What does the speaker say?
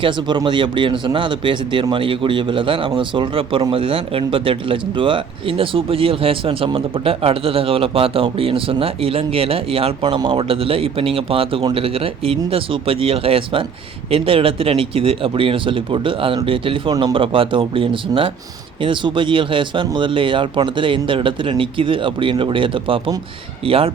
Case பெறுமதி அப்படின்னு சொன்னால் அது பேசி தீர்மானிக்கக்கூடிய விலை தான். அவங்க சொல்கிற பெறுமதி தான் 88 லட்சம் ரூபா. இந்த சூப்பர் ஜிஎல் ஹேஸ்வேன் சம்மந்தப்பட்ட அடுத்த தகவலை பார்த்தோம் அப்படின்னு சொன்னால், இலங்கையில் யாழ்ப்பாணம் மாவட்டத்தில் இப்போ நீங்கள் பார்த்து கொண்டிருக்கிற இந்த சூப்பர் ஜிஎல் ஹேஸ்வேன் எந்த இடத்துல நிற்கிது அப்படின்னு சொல்லி போட்டு அதனுடைய டெலிஃபோன் நம்பரை பார்த்தோம் அப்படின்னு சொன்னால், இந்த சூப்பர் ஜிஎல் ஹேஸ்வேன் முதல்ல யாழ்ப்பாணத்தில் எந்த இடத்துல நிற்கிது அப்படின்ற விடயத்தை பார்ப்போம்.